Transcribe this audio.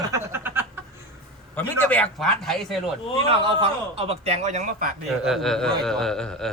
มันมีแต่แบกฝานไถใส่รถ พี่น้องเอาของเอาบักแตงเอาหยังมาฝาก เออเออเออเออเออเออเออ